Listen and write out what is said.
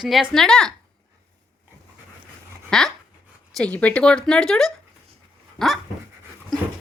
చేస్తున్నాడా? చెయ్యి పెట్టి కొడుతున్నాడు చూడు. ఆ?